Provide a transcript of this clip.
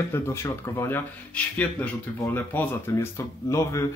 Świetne dośrodkowania, świetne rzuty wolne. Poza tym jest to nowy